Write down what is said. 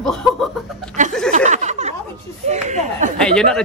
Why would you say that? Hey, you're not a